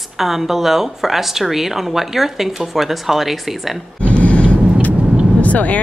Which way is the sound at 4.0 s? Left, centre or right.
Left.